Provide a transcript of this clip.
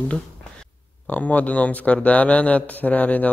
Pamodinnom skardēlin, tēt realiai.